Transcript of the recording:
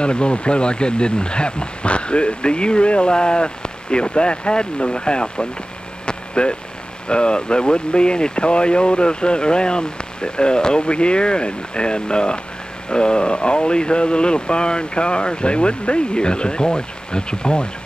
Going to play like that didn't happen. Do you realize if that hadn't have happened, that there wouldn't be any Toyotas around over here and all these other little foreign cars? They wouldn't be here. That's a point. That's a point.